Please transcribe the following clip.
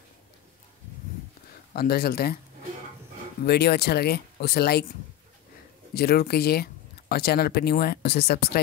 अंदर चलते हैं। वीडियो अच्छा लगे उसे लाइक ज़रूर कीजिए और चैनल पर न्यू है उसे सब्सक्राइब।